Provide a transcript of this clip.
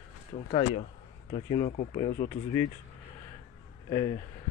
Então tá aí, ó. Pra quem não acompanha os outros vídeos,